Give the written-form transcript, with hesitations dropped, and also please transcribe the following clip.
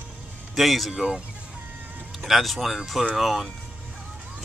Days ago, and I just wanted to put it on.